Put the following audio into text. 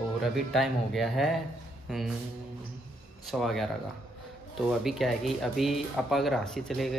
और अभी टाइम हो गया है 11:15 का। तो अभी क्या है कि अभी आप अगर हांसी चले गए।